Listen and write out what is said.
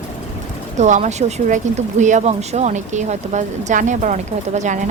তো আমার শ্বশুররা কিন্তু ভূঁইয়া বংশ, অনেকেই হয়তোবা জানে, আবার অনেকে হয়তোবা জানে না।